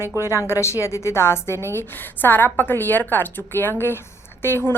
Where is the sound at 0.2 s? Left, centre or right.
Left.